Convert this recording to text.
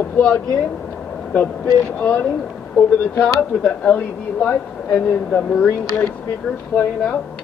Plug in the big awning over the top with the LED lights and then the marine grade speakers playing out.